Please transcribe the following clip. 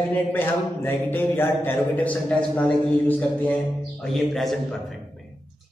में हम नेगेटिव या इंटेरोगेटिव सेंटेंस बनाने के लिए यूज करते हैं और ये प्रेजेंट परफेक्ट में।